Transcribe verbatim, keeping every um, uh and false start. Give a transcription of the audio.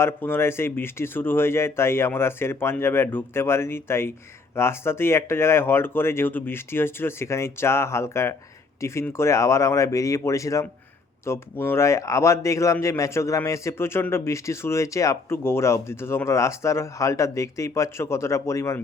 আর পুনরায় সেই বৃষ্টি শুরু হয়ে যায়, তাই আমরা শের পাঞ্জাবে আর ঢুকতে পারিনি। তাই রাস্তাতেই একটা জায়গায় হল্ট করে, যেহেতু বৃষ্টি হচ্ছিলো, সেখানেই চা হালকা টিফিন করে আবার আমরা বেরিয়ে পড়েছিলাম। তো পুনরায় আবার দেখলাম যে মেচোগ্রামে এসে প্রচণ্ড বৃষ্টি শুরু হয়েছে আপ টু গৌড়া অবধি। তো তোমরা রাস্তার হালটা দেখতেই পাচ্ছ কতটা পরিমাণ।